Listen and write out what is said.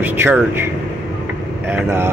Church, and